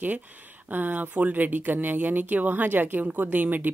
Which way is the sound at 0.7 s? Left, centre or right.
Right.